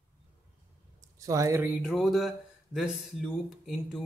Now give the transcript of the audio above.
So I redraw this loop into